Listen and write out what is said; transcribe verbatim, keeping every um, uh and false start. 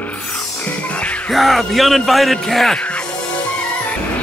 Ah, the uninvited cat!